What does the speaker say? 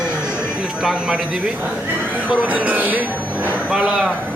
ಈಗ ಸ್ಟ್ರಾಂಗ್ ಮಾಡಿದ್ದೀವಿ. ಮುಂಬರುವ ದಿನಗಳಲ್ಲಿ ಭಾಳ.